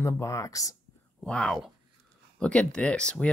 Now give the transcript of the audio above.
The box. Wow. Look at this. We